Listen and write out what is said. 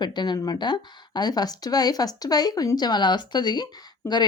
పెట్టాననమాట. అది first why కొంచెం అలా వస్తది. ఇంకా.